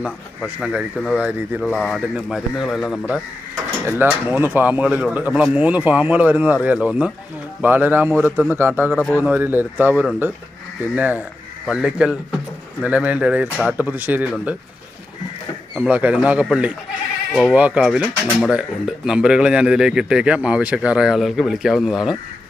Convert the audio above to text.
ഭക്ഷണം കഴിക്കുന്നതായ രീതിയിലുള്ള ആടിന് മരുന്നുകളെല്ലാം നമ്മുടെ എല്ലാ 3 ഫാമുകളിലുണ്ട്. നമ്മളെ 3 ഫാമുകൾ വരുന്നത് അറിയാമല്ലോ. ഒന്ന് ബാലരാമപുരത്തുനിന്ന് കാട്ടാക്കട പോകുന്ന വഴിയിൽ എരുത്താവൂരുണ്ട്. പിന്നെ പള്ളിക്കൽ നിലമേലിന്റെ ഇടയിൽ കാട്ടുപുതുശ്ശേരിയിലുണ്ട്. നമ്മളെ കരുനാഗപ്പള്ളി വവ്വാക്കാവിലും നമ്മുടെ ഉണ്ട്. നമ്പറുകൾ ഞാൻ ഇതിലേക്ക് ഇട്ടേക്കാം. ആവശ്യക്കാരായ ആളുകൾക്ക് വിളിക്കാവുന്നതാണ്.